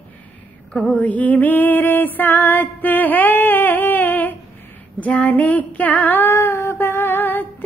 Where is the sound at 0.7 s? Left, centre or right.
Left.